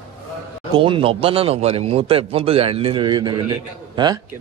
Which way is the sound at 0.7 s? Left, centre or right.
Centre.